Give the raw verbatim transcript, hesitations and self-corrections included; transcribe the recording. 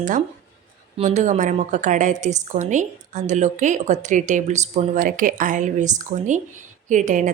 ముందుగా మనం ఒక కడాయి తీసుకొని అందులోకి ఒక three table spoon వరకే ఆయిల్ వేసుకొని హీట్ అయిన.